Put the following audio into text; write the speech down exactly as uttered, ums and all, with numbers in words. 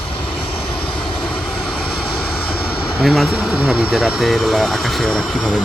আমি মাঝে মাঝে ভাবি যে রাতের বেলা আকাশে ওরা কীভাবে।